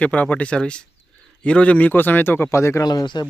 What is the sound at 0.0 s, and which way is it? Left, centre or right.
A man's voice, centre.